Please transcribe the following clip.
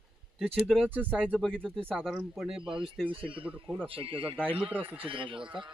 ते छिद्राचं साईज बघितलं ते साधारणपणे 22-23 सेंटीमीटर खोल असतात. त्याचा डायमीटर असतो छिद्राजवळचा.